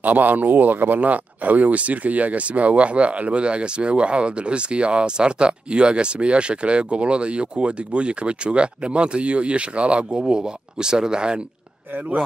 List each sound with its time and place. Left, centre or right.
0.0 s speech: right